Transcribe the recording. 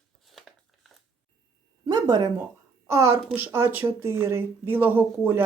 Ми беремо аркуш А4 білого кольору.